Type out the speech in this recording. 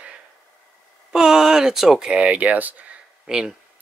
But it's okay, I guess. I mean,